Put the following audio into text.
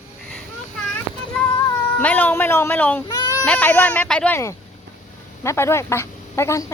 ไม่ลงไม่ลงไม่ลง แม่ไปด้วยแม่ไปด้วยนี่ แม่ไปด้วยไปไปกัน